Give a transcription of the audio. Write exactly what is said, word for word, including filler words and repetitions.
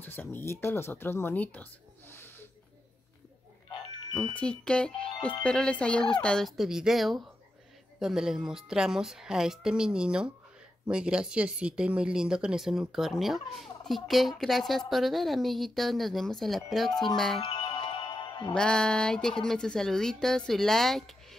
Sus amiguitos, los otros monitos. Así que espero les haya gustado este video donde les mostramos a este menino muy graciosito y muy lindo con ese unicornio. Así que gracias por ver, amiguitos. Nos vemos en la próxima. Bye. Déjenme sus saluditos, su like.